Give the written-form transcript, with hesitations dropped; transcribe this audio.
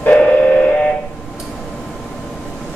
(no speech)